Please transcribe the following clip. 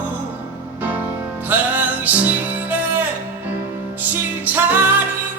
당신의 쉴 자리.